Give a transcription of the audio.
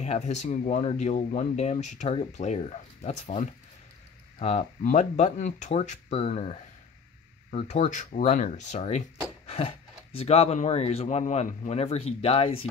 Have Hissing Iguanar deal 1 damage to target player. That's fun. Mud Button Torch Burner. Or Torch Runner, sorry. He's a Goblin Warrior. He's a 1/1. Whenever he dies, he